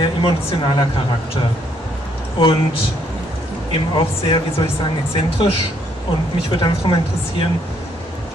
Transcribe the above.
Emotionaler Charakter und eben auch sehr, wie soll ich sagen, exzentrisch. Und mich würde einfach mal interessieren,